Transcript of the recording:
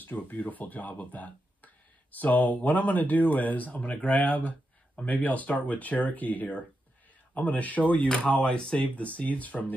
Do a beautiful job of that. So what I'm going to do is I'm going to grab, maybe I'll start with Cherokee here. I'm going to show you how I save the seeds from